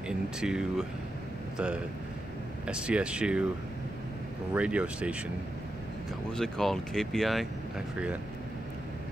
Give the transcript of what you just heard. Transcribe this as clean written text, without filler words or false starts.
Into the SDSU radio station. God, what was it called? KPI? I forget.